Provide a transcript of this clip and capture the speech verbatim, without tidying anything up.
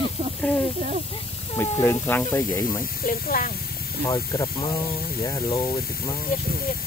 មិនភ្លើងខ្លាំងពេកយាយមិន ភ្លើងខ្លាំង ថយក្រឹបមកយ៉ាឡូវាតិចមក ទៀតទៀត។